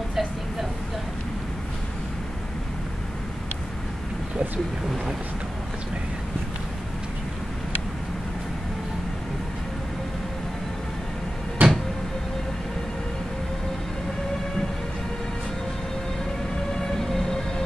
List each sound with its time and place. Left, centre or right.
0.1 s vehicle: centre
11.6 s a sound: right
16.7 s vehicle: centre